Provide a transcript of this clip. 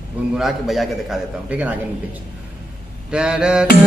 गुनगुना के बजा के दिखा देता हूँ, ठीक है। नागिन पिच।